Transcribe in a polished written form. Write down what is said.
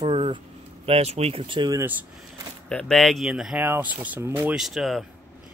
For last week or two in that baggie in the house with some moist.